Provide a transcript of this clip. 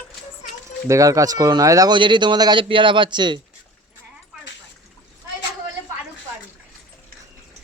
বেকার কাজ করো না। এই দেখো জেঠি তোমাদের কাছে পেয়ারা পাচ্ছে। ওই দেখো বলে পারুক পারুক।